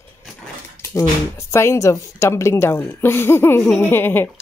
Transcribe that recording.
Signs of tumbling down.